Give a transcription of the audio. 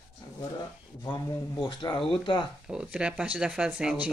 Agora vamos mostrar outra parte da fazendinha.